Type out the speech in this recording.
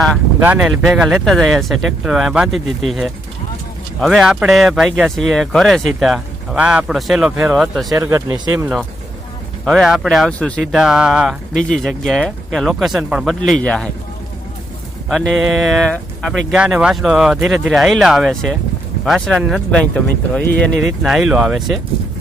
ગાને ભેગા લેતા જઈએ છે, ટ્રેક્ટર બાંધી દીધી છે. હવે આપણે ભાગ્યા છીએ ઘરે સીધા. હવે આ આપણો છેલ્લો ફેરો હતો શેરગઢની સીમનો. હવે આપણે આવશું સીધા બીજી જગ્યાએ કે લોકેશન પણ બદલી જાય. અને આપણી ગાને વાસડો ધીરે ધીરે હાઈલા આવે છે. વાસડાને નથી બાંધતો મિત્રો, એ એની રીતના હાઈલો આવે છે.